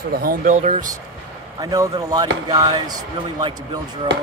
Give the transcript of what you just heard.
For the home builders, I know that a lot of you guys really like to build your own.